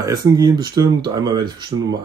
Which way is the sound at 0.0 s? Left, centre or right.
Centre.